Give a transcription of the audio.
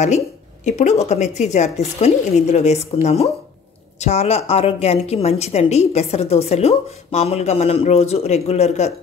ఇప్పుడు ఒక mixie jar తీసుకొని ఇవి ఇందులో వేసుకుందాము. చాలా ఆరోగ్యానికి మంచిదండి ఈ పెసర దోశలు. మామూలుగా మనం రోజు రెగ్యులర్గా